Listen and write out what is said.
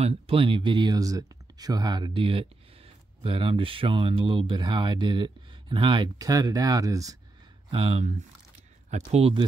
plenty of videos that show how to do it, but I'm just showing a little bit how I did it. And how I cut it out is I pulled this.